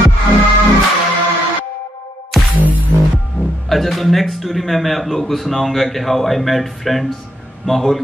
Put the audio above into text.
अच्छा, तो next story में मैं आप लोगों को सुनाऊंगा कि how I met friends माहौल।